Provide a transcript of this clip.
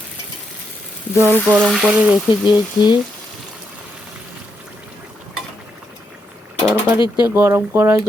জল গরম করে রেখে দিয়েছি। তরকারিতে গরম করা।